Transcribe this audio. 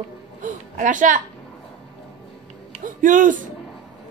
I got shot. Yes!